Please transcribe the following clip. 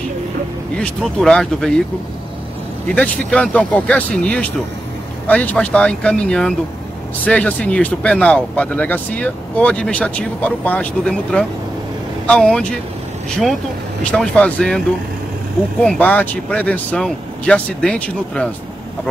E estruturais do veículo. Identificando então qualquer sinistro, a gente vai estar encaminhando, seja sinistro penal para a delegacia ou administrativo para o pátio do Demutran, aonde junto estamos fazendo o combate e prevenção de acidentes no trânsito.